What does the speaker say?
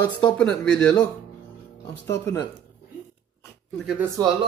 I'm stopping it, Amelia. Look. I'm stopping it. Look at this one. Look.